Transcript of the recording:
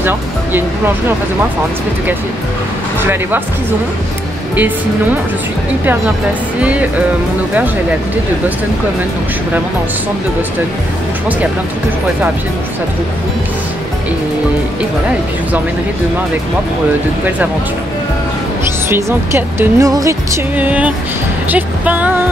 Bien. Il y a une boulangerie en face de moi, enfin un espèce de café. Je vais aller voir ce qu'ils ont. Et sinon, je suis hyper bien placée. Mon auberge, elle est à côté de Boston Common, donc je suis vraiment dans le centre de Boston. Donc je pense qu'il y a plein de trucs que je pourrais faire à pied, donc je trouve ça trop cool. Et voilà, et puis je vous emmènerai demain avec moi pour de nouvelles aventures. Je suis en quête de nourriture, j'ai faim.